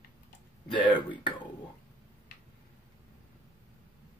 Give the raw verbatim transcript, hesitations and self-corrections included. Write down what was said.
There we go.